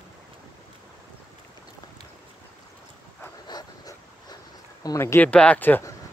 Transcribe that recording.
I'm gonna get back to